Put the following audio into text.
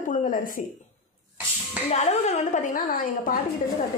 புழுங்கல் அரிசி. இந்த அளவுகள் வந்து பார்த்திங்கன்னா நான் எங்கள் பாட்டிக்கிட்ட இருந்து.